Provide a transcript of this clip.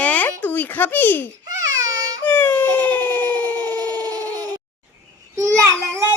হ্যাঁ, তুই খাবি? লা লা।